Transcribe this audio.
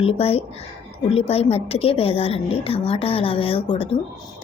ఉల్లిపాయ మట్టుకే వేగాలండి, టమాటా అలా వేగకూడదు.